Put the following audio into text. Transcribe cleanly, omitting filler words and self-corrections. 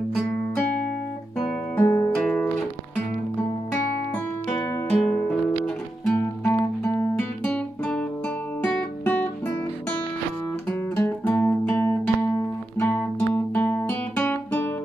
(no speech)